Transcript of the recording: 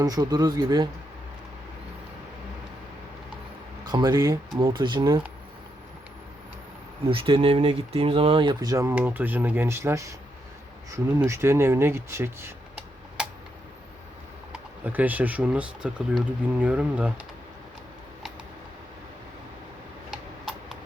Görmüş olduğunuz gibi kamerayı montajını müşterinin evine gittiğim zaman yapacağım montajını gençler. Şunu müşterinin evine gidecek. Arkadaşlar şu nasıl takılıyordu bilmiyorum da.